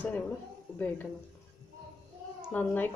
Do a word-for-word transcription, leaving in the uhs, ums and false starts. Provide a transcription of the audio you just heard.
നമ്മൾ ഉപയോഗിക്കുന്നത്. നന്നായി.